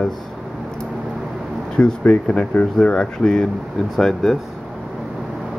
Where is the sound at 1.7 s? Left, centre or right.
Left.